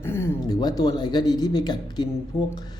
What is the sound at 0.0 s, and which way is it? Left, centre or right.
Speech, centre.